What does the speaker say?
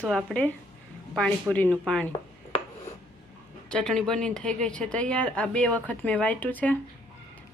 તો આપણે પાણીપુરીનું પાણી, ચટણી બનીને થઈ ગઈ છે તૈયાર. આ બે વખત મેં વાટ્યું છે.